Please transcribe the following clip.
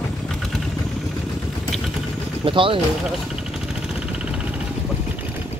Mày thó thì.